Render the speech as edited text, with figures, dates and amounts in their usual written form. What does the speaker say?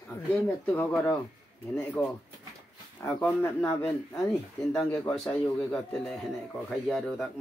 Ke mettu phagoro, heneko. Kom mepnaben, ani, tintangge kosa yoge gattele, heneko, khayaro dak.